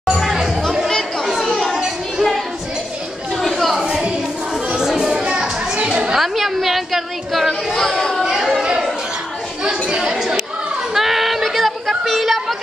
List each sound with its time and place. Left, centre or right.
0.1 s chatter: centre
0.8 s chatter: centre
3.3 s a sound: centre
4.8 s children playing: centre
5.2 s children playing: right
6.1 s a sound: centre
8.2 s chatter: centre
9.7 s chatter: right
11.0 s a sound: centre